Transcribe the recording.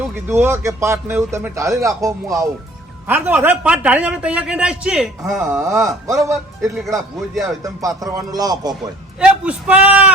એવું કીધું હો કે પાટ ને એવું તમે ઢાળી રાખો, હું આવું. હા, તો વધારે પાટ ઢાળીને આપણે તૈયાર કરીને રાખીએ. હા, બરોબર. એટલે કડા ભોજ આવે, તમે પાથરવાનું લાવો કોક હોય. એ પુષ્પા.